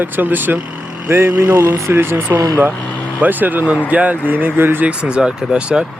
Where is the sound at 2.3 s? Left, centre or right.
Right.